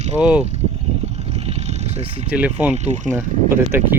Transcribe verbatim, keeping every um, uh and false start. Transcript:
О, щось і телефон тухне при такій.